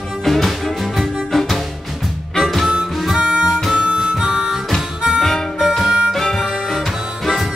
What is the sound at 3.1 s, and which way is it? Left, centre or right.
Harmonica, centre.